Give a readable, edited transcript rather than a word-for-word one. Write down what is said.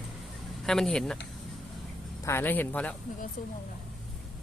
ให้มันเห็นอะถ่ายแล้วเห็นพอแล้ว หนูก็ซูมออกหน่อย